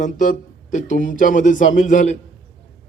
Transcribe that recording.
नंतर ते तुमच्यामध्ये सामील झाले.